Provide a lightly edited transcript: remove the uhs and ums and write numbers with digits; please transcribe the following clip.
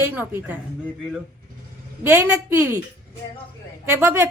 નો પીતા. બે પી લો. બે નથી પીવી કે બબે.